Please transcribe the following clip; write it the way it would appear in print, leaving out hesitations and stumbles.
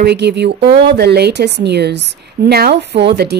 We give you all the latest news. Now for the